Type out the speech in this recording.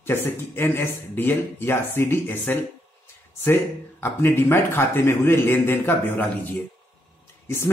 जैसे कि NSDL या CDSL से अपने डीमैट खाते में हुए लेन देन का ब्यौरा लीजिए। इसमें।